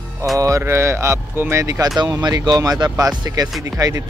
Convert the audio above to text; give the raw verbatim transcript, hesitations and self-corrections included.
और आपको मैं दिखाता हूँ हमारी गौ माता पास से कैसी दिखाई देती।